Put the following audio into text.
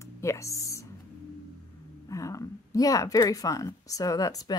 Yes. Yeah, very fun. So that's